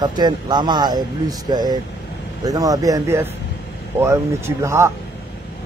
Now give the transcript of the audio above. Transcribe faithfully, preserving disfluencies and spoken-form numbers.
Qabteen laamaha ee booliiska ee ciidamada B M B F oo ay Najiib lahaa.